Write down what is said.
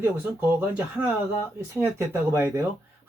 여기서는 거가 이제 하나가 생략됐다고 봐야 돼요.